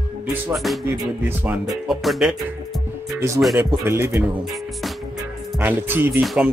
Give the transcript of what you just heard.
This is what they did with this one. The upper deck is where they put the living room. And the TV come